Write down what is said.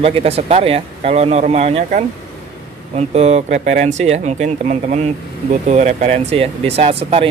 Coba kita setar ya. Kalau normalnya kan untuk referensi ya, mungkin teman-teman butuh referensi ya. Di saat setar.